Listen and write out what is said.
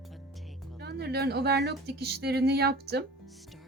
Runner'ların overlock dikişlerini yaptım.